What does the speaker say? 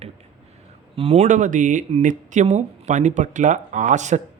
మూడవది నిత్యము పని పట్ల ఆసక్తి.